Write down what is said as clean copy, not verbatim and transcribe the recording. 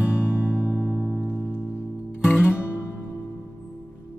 (no speech)